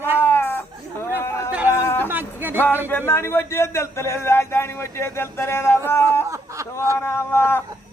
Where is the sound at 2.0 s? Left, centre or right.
Right.